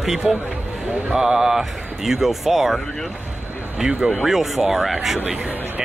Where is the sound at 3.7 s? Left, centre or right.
Centre.